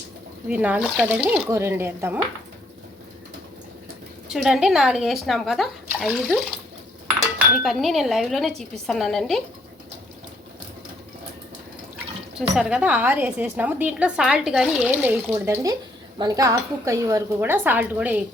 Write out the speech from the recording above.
ఇవి 4 కదండి, ఇంకో 2 వేద్దాము. చూడండి, 4 వేసినాం కదా, 5. మీకు అన్నీ నేను లైవ్లోనే చూపిస్తున్నానండి. చూసారు కదా, 6 వేసేసినాము. దీంట్లో సాల్ట్ కానీ ఏం వేయకూడదండి. మనకి హాఫ్ కుక్ అయ్యే వరకు కూడా సాల్ట్ కూడా వేయకూడదు.